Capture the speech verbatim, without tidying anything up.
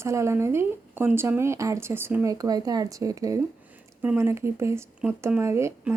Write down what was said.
మసాలాలు అనేది కొంచెమే యాడ్ చేస్తున్నాం, ఎక్కువ అయితే యాడ్ చేయట్లేదు. ఇప్పుడు మనకి పేస్ట్ మొత్తం అది.